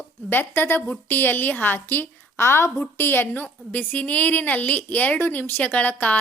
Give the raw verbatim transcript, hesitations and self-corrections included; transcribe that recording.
ಬೆತ್ತದ ಬುಟ್ಟಿಯಲ್ಲಿ ಹಾಕಿ ಆ ಬುಟ್ಟಿಯನ್ನು ಬಿಸಿನೀರಿನಲ್ಲಿ ಎರಡು ನಿಮಿಷಗಳ ಕಾಲ.